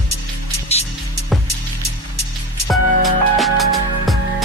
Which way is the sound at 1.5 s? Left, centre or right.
Right.